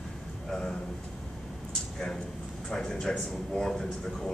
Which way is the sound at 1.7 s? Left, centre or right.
Centre.